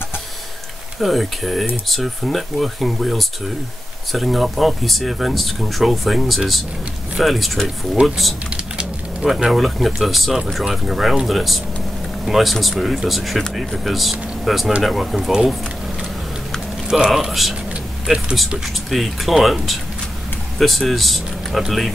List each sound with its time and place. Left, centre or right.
1.0 s speech: centre
8.5 s typing: centre
9.2 s speech: centre
17.0 s speech: centre